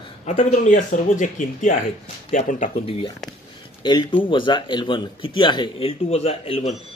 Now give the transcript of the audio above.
आता मित्रांनो, या सर्व ज्या किमती आहेत ते आपण टाकून देऊया. L2 वजा L1 किती आहे? L2 वजा L1.